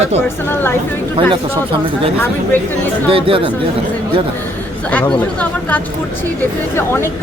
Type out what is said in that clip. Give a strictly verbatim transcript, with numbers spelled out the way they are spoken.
Personal লাইফেও একটু হয় না তো, সব সামনে ঢুকাই দিছে। আমি ব্রেকটা নিয়েছিলাম। দিয়ে- দিয়ে দেন, দিয়ে দেন, দিয়ে দেন। তো এখন যেহেতু আবার কাজ করছি, ডেফিনেটলি অনেক।